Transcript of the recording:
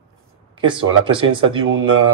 Che so, la presenza di un